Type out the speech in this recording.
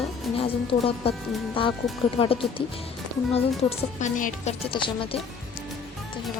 आणि अजून थोडं डाळ खूप घट वाटत होती, म्हणून अजून थोडंसं पाणी ॲड करते त्याच्यामध्ये. तर हे.